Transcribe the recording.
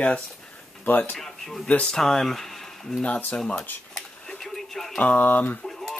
Guessed, but this time, not so much.